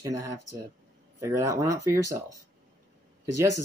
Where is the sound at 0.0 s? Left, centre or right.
Centre.